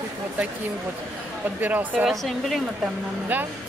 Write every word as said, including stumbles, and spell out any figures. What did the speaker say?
Вот таким вот подбирался. Это ваша эмблема там на Да.